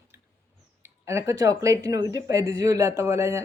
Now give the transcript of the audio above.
എനക്ക് ചോക്ലേറ്റിന് ഒരു പരിചയമില്ലാത്ത പോലെ ഞാൻ.